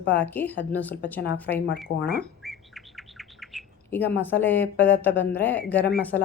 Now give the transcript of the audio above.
ಹಾಕಿ ಅದನ್ನು ಸ್ವಲ್ಪ ಚೆನ್ನಾಗಿ ಫ್ರೈ ಮಾಡ್ಕೊಳ್ಳೋಣ. ಈಗ ಮಸಾಲೆ ಪದಾರ್ಥ ಬಂದರೆ ಗರಂ ಮಸಾಲ.